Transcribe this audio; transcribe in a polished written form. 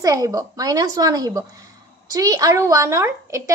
আহিব, -1 আহিব। 3 আৰু 1ৰ।